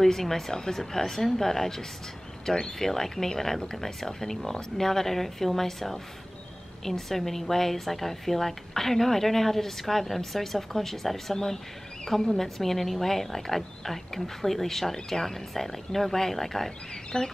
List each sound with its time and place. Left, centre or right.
0.0 s a woman's voice: centre
2.4 s speech: left
2.8 s a woman's voice: centre
16.9 s speech: left